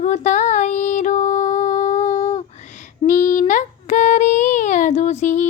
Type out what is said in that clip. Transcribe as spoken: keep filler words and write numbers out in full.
ನಗುತ್ತಾ ಇರು, ನೀ ನಕ್ಕರೆ ಅದು ಸಿಹಿ.